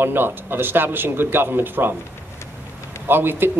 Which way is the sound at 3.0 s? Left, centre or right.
Right.